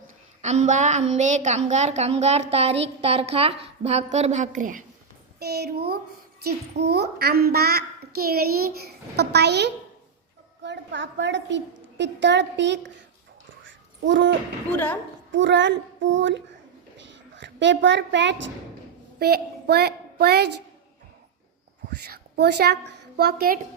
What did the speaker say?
आंबा, आंबे, कामगार, कामगार, तारीख, तारखा, भाकर, भाकऱ्या. पेरू, चिकू, आंबा, केळी, पपई, पकड, पापड, पितळ, पीक, पुरण. पुरण, पूल, पेपर, पॅच, पैज, पोशाख, पॉकेट.